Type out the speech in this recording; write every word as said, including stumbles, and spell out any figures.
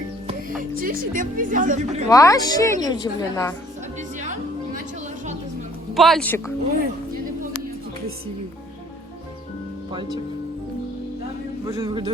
Чуєш, іди обезьяна. Вообще не удивлена. Обезьян і почала ржати з мене. Пальчик. Красивый. Пальчик. Боже, він виглядає.